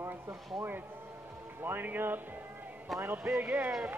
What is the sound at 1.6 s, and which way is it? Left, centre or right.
A man's voice, right.